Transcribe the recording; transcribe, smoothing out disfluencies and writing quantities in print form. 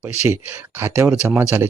पैसे खात्यावर जमा झाले.